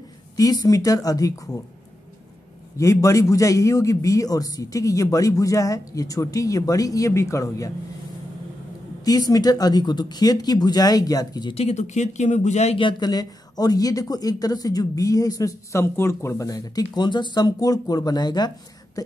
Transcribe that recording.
30 metre अधिक हो। यही बड़ी भुजा यही होगी बी और सी, ठीक है। ये बड़ी भुजा है, ये छोटी, ये बड़ी, ये विकर्ण हो गया। 30 मीटर अधिक हो तो खेत की भुजाएं ज्ञात कीजिए, ठीक है। तो खेत की हमें भुजाएं ज्ञात कर लें। और ये देखो एक तरह से जो बी है इसमें समकोण कोण बनाएगा, ठीक, कौन सा समकोण कोण बनाएगा। तो